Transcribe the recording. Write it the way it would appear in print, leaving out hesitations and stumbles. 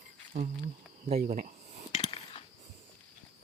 ได้อยู่กันเนี่ย